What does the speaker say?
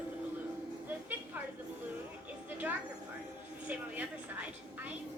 The balloon. The thick part of the balloon is the darker part. Same on the other side.